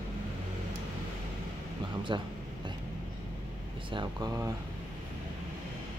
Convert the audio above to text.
Mà không sao. Đây, phía sau có.